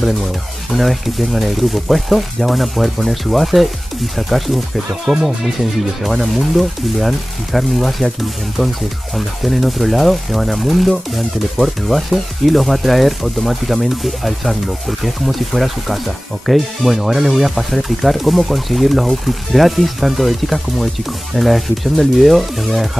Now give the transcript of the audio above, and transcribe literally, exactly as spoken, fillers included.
De nuevo. Una vez que tengan el grupo puesto, ya van a poder poner su base y sacar sus objetos. ¿Cómo? Muy sencillo, se van a mundo y le dan fijar mi base aquí. Entonces, cuando estén en otro lado, se van a mundo, le dan teleport mi base y los va a traer automáticamente al sandbox, porque es como si fuera su casa, ¿ok? Bueno, ahora les voy a pasar a explicar cómo conseguir los outfits gratis, tanto de chicas como de chicos. En la descripción del video les voy a dejar